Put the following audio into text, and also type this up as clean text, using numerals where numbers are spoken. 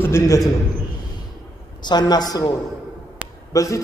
ድንገት ነው፣ ሳናስበው ነው። በዚህ።